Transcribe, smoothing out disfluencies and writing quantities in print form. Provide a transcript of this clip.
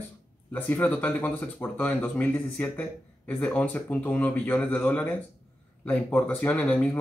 La cifra total de cuánto se exportó en 2017 es de 11.1 billones de dólares. La importación en el mismo